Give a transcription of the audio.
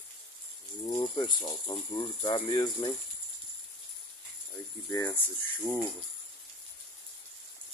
Ô, pessoal, tão duro tá mesmo, hein? Olha que benção, chuva.